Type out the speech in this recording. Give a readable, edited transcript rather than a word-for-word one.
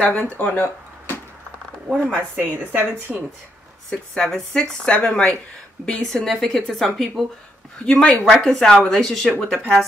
7th on the, what am I saying? The 17th. 6, 7. 6, 7 might be significant to some people. You might reconcile a relationship with the past.